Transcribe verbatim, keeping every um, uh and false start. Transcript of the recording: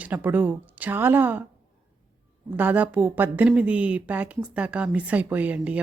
వచ్చినప్పుడు చాలా దాదాపు పద్దెనిమిది ప్యాకింగ్స్ దాకా మిస్ అయిపోయాయండి.